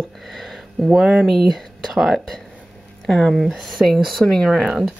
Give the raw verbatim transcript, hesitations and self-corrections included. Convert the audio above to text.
wormy type um, thing swimming around.